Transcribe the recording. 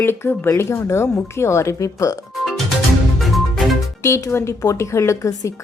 வெளியான முக்கிய அறிவிப்பு. T20 போட்டிகளுக்கு சிக்க.